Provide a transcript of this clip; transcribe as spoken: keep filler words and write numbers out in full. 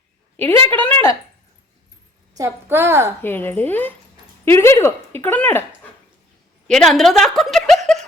ఇదిగో ఇక్కడ ఉన్నాడు. చెప్పుకో. ఏడాడు? ఇడిగో ఇడిగో ఇక్కడ ఉన్నాడు. ఏడు అందులో దాక్కుంటాడు.